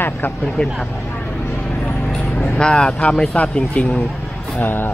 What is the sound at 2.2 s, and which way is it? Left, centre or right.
Vehicle, left.